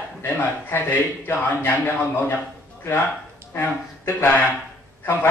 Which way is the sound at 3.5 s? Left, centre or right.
Left.